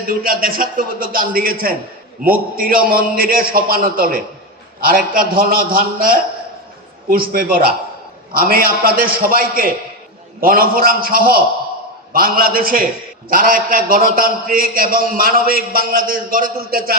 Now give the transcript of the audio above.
দুটা দেশাত্মবোধক গান দিয়েছেন, মুক্তির মন্দিরে সোপানতলে, আর একটা ধন ধান্য পুষ্পে ভরা। আমি আপনাদের সবাইকে গণফোরাম সহ বাংলাদেশে যারা একটা গণতান্ত্রিক এবং মানবিক বাংলাদেশ গড়ে তুলতে চায়।